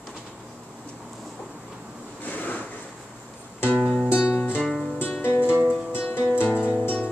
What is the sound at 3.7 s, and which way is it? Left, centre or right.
Music, left.